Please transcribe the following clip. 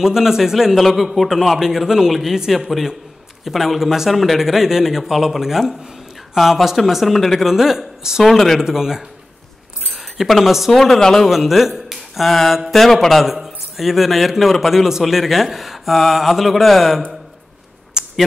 முந்தின சைஸில் இந்த அளவுக்கு கூட்டணும் அப்படிங்கிறது உங்களுக்கு ஈஸியாக புரியும். இப்போ நான் உங்களுக்கு மெஷர்மெண்ட் எடுக்கிறேன், இதே நீங்கள் ஃபாலோ பண்ணுங்கள். ஃபஸ்ட்டு மெஷர்மெண்ட் எடுக்கிறது வந்து ஷோல்டர் எடுத்துக்கோங்க. இப்போ நம்ம ஷோல்டர் அளவு வந்து தேவைப்படாது. இது நான் ஏற்கனவே ஒரு பதிவில் சொல்லியிருக்கேன். அதில் கூட.